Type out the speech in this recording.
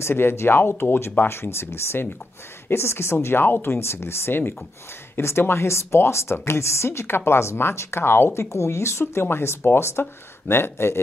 Se ele é de alto ou de baixo índice glicêmico. Esses que são de alto índice glicêmico, eles têm uma resposta glicídica plasmática alta e com isso tem uma resposta, né,